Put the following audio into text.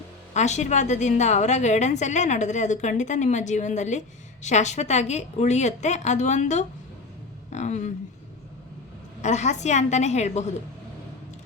ಆಶೀರ್ವಾದದಿಂದ ಅವರ ಗೈಡೆನ್ಸಲ್ಲೇ ನಡೆದರೆ ಅದು ಖಂಡಿತ ನಿಮ್ಮ ಜೀವನದಲ್ಲಿ ಶಾಶ್ವತವಾಗಿ ಉಳಿಯುತ್ತೆ. ಅದು ಒಂದು ರಹಸ್ಯ ಅಂತಲೇ ಹೇಳಬಹುದು.